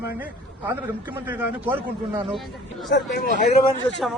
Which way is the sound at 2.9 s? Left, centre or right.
Left.